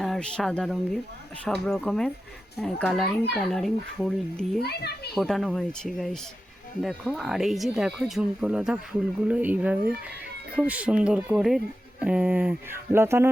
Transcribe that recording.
আর সাদা রঙের, সব রকমের কালারিং কালারিং ফুল দিয়ে ফোটানো হয়েছে গাইস দেখো। আর এই যে দেখো ঝুমকোলতা ফুলগুলো এইভাবে খুব সুন্দর করে লতানো।